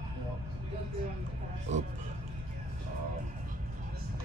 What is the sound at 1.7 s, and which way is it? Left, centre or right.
Speech, right.